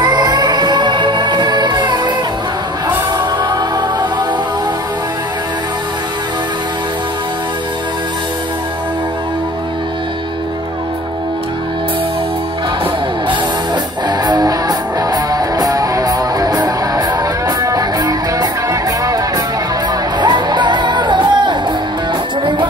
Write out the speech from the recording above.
Tell me.